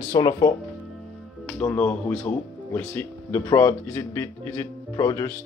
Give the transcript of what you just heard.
Sonophone, don't know who is who, we'll see. The prod, is it beat, is it produced?